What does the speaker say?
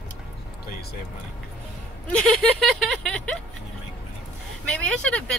So you save money. And you make money. Maybe I should have been.